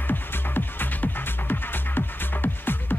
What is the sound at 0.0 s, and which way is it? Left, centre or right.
Music, left.